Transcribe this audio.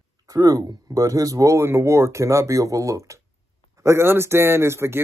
True, but his role in the war cannot be overlooked. Like, I understand his forgiveness.